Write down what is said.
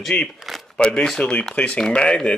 Jeep by basically placing magnets.